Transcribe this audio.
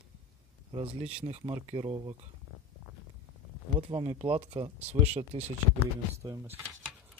Различных маркировок. Вот вам и платка свыше 1000 гривен стоимость.